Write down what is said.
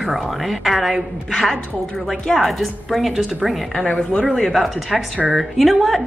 Her on it, and I had told her like, yeah, just bring it just to bring it. And I was literally about to text her, you know what,